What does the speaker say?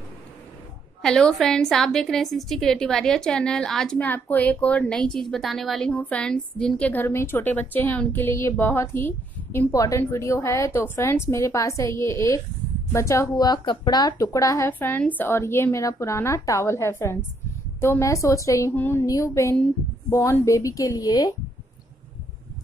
Hello friends, आप देख रहे हैं सृष्टि क्रिएटिव आर्या चैनल। आज मैं आपको एक और नई चीज़ बताने वाली हूँ फ्रेंड्स, जिनके घर में छोटे बच्चे हैं उनके लिए ये बहुत ही इम्पोर्टेंट वीडियो है। तो फ्रेंड्स, मेरे पास है ये एक बचा हुआ कपड़ा टुकड़ा है फ्रेंड्स, और ये मेरा पुराना टावल है फ्रेंड्स। तो मैं सोच रही हूँ new born baby के लिए।